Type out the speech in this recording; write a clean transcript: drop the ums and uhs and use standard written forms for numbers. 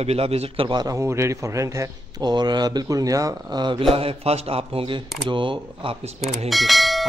Villa visit करवा रहा हूँ, ready for rent है और बिल्कुल नया विला है। फर्स्ट आप होंगे जो आप इसमें रहेंगे।